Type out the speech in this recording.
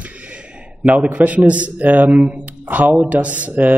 Now the question is, how does